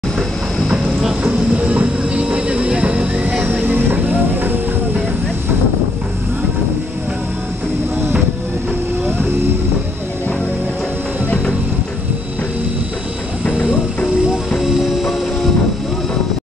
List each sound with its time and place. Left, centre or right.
0.7 s music: centre
1.2 s vehicle: right
14.6 s music: centre